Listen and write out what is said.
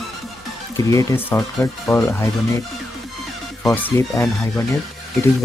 Create a shortcut for hibernate, for sleep and hibernate. It is